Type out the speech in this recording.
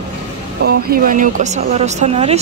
ო, ივანე უკვე სალაროსთან არის.